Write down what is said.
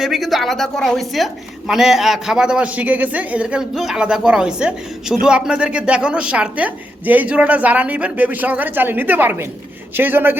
Baby কিন্তু আলাদা করা হয়েছে, মানে খাওয়া দাওয়া শিখে গেছে, এদেরকে কিন্তু আলাদা করা হয়েছে শুধু আপনাদেরকে দেখানোর স্বার্থে যে এই জোড়াটা যারা নেবেন বেবি সহকারে চালিয়ে নিতে পারবেন, সেই জন্য।